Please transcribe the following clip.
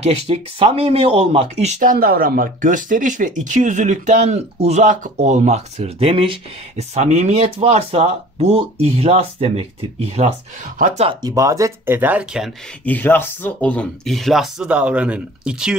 Geçtik. Samimi olmak, içten davranmak, gösteriş ve ikiyüzlülükten uzak olmaktır demiş. Samimiyet varsa bu ihlas demektir. İhlas. Hatta ibadet ederken ihlaslı olun, ihlaslı davranın. İki